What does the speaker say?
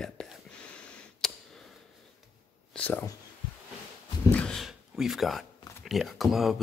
Get that. So, we've got, yeah, gloves.